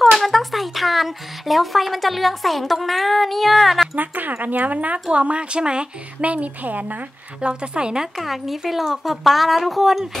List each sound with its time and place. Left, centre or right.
0.2 s speech: centre
3.9 s speech: right
6.2 s speech: right
7.4 s speech: right
8.2 s speech: centre